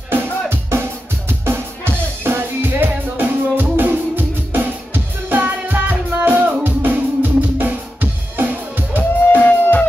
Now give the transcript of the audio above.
By the end of the road, somebody lighten my load.